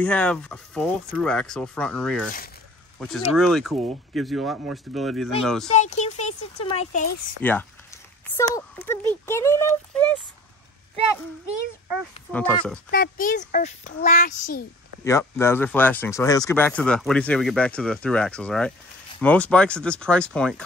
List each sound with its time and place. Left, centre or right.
0.0 s speech: centre
5.8 s a child's voice: left
7.4 s speech: centre
12.3 s speech: centre
12.9 s a child's voice: left
15.0 s speech: centre